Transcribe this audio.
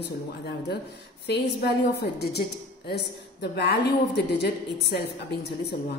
சொல்லுவோம். அதாவது face value of a digit is the value of the digit itself அப்படின்னு சொல்லி சொல்லுவாங்க.